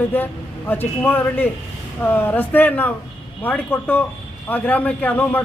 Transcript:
ಇದೆ. ಆ ಚಿಕ್ಕಮರಳಿ ರಸ್ತೆಯನ್ನು ಮಾಡಿಕೊಟ್ಟು ಆ ಗ್ರಾಮಕ್ಕೆ ಅನುವು ಮಾಡಿ.